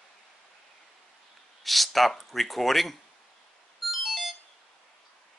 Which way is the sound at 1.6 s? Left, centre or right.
Centre.